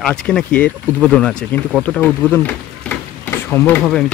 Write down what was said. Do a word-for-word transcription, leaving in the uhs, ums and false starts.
আজকে নাকি এর উদ্বোধন আছে, কিন্তু কতটা উদ্বোধন সম্ভব হবে আমি।